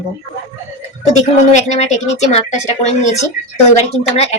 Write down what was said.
তো দেখুন বন্ধুরা, এখানে আমরা টেকিনের যে মাপটা সেটা করে নিয়েছি। তো এবারে কিন্তু আমরা